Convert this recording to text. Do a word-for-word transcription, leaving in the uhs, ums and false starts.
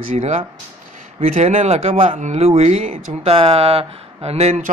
Gì nữa. Vì thế nên là các bạn lưu ý chúng ta nên chọn.